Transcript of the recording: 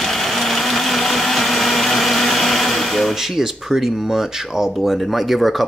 There we go, and she is pretty much all blended. Might give her a couple